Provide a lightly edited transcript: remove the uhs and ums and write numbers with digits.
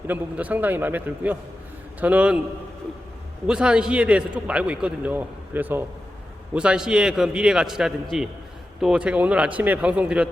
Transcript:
이런 부분도 상당히 마음에 들고요. 저는 오산시에 대해서 조금 알고 있거든요. 그래서 오산시의 그 미래 가치라든지 또 제가 오늘 아침에 방송